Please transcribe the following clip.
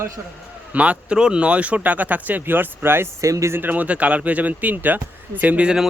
মাত্র 900 টাকা থাকছে viewers price. Same ডিজাইনটার মধ্যে কালার পেয়ে যাবেন তিনটা, সেম ডিজাইনের।